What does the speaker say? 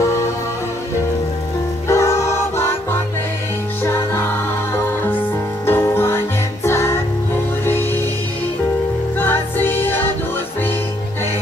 Tava pateikšanās noņem cepuri, kad ziedos bitē.